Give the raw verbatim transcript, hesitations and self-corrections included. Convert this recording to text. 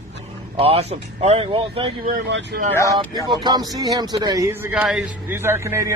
Awesome. All right. Well, thank you very much for that, Rob. People Yeah, yeah, no problem. come see him today. He's the guy. He's, he's our Canadian.